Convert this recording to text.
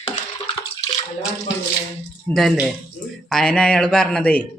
ഇതല്ലേ അതിനയാൾ പറഞ്ഞതേ.